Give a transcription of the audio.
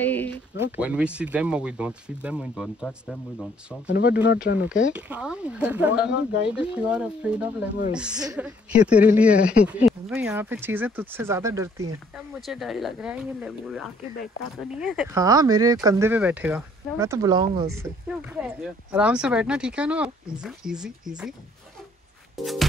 When we see them, we don't feed them, we don't touch them, we don't solve. Anuva, do not run, okay? Warn your guide if you are afraid of lemurs. ये तेरे लिए है। अनुभा, यहाँ पे चीजें तुझसे ज्यादा डरती हैं। अब मुझे डर लग रहा है, ये लेमूर आके बैठता तो नहीं है? हाँ, मेरे कंधे पे बैठेगा, मैं तो बुलाऊंगा उससे। चुप रह। आराम से बैठना, ठीक है ना? Easy easy easy.